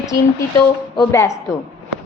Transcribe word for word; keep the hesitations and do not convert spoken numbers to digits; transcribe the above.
চিন্তিত ও ব্যস্ত।